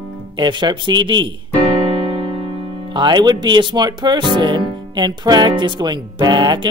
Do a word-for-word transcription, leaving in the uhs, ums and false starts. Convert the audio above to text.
F sharp, C, D. I would be a smart person and practice going back and